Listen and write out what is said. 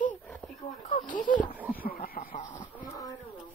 Go, kitty. I don't know.